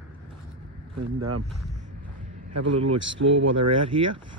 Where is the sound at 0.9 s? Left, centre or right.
Right.